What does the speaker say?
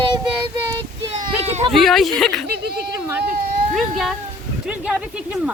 Peki tamam. Rüya yine Bir fikrim var. Rüzgar, bir fikrim var.